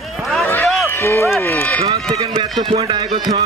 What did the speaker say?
र second ब्याचको point आएको छ।